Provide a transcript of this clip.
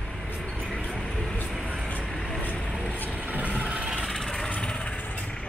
(no speech)